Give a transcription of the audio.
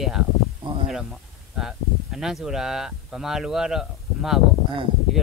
ဟာအဲ့တော့အနံ့ဆိုတာဗမာလိုကတော့အမပေါ့။ ဒီ။